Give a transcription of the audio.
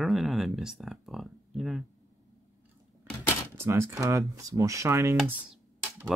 I don't really know how they missed that, but, you know. It's a nice card. Some more Shinings.